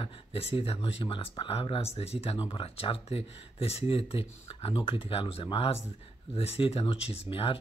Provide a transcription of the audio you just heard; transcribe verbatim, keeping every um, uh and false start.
Decídete a no decir malas palabras, decídete a no emborracharte, decídete a no criticar a los demás, decídete a no chismear.